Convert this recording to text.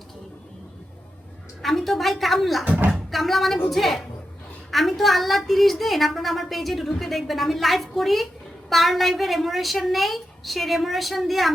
আমি তো ভাই কামলা, কামলা মানে বুঝে? আমি তো আল্লাহ 30 দিন, আপনারা আমার পেজে ঢুকে দেখবেন, আমি লাইভ করি, পার লাইভে রেমুনারেশন নেই, সেই রেমুনারেশন দিয়ে।